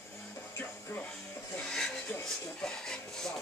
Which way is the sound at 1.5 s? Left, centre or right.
Centre.